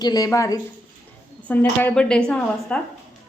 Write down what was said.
केलंय बारीक. संध्याकाळी बड्डे 6 वाजता.